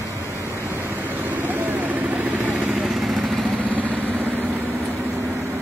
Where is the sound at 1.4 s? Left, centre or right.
Right.